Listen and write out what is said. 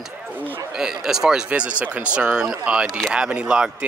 As far as visits are concerned, do you have any locked